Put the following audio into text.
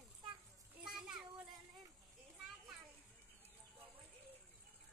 S HONN।